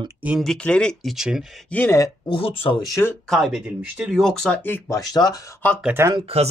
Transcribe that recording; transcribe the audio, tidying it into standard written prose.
İndikleri için yine Uhud Savaşı kaybedilmiştir. Yoksa ilk başta hakikaten